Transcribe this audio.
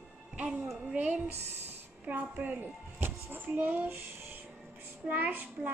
And rinse properly. Splash, splash, splash.